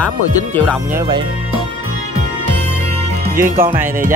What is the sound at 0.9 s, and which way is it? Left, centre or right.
Speech, centre.